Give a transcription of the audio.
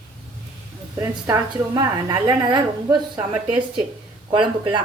Friends தாளிச்சிருவோமா? நல்லெண்ணெய் தான் ரொம்ப செம டேஸ்ட்டு குழம்புக்கெல்லாம்.